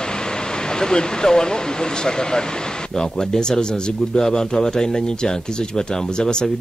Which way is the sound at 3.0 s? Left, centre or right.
Left.